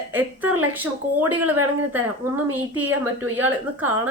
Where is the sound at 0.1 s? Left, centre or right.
Centre.